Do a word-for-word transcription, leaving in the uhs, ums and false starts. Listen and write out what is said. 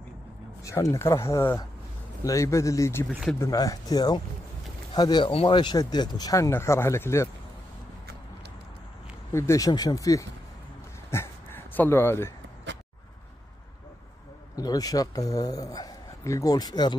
شحال نكره العباد اللي يجيب الكلب معاه تاعو، هذا أمور شداته. شحال نكره الكلاب ويبدا يشمشم فيك. صلوا عليه. العشاق الجولف.